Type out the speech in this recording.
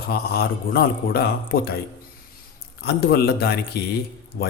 6 గుణాలు కూడా పోతాయి. అందువల్ల దానికి.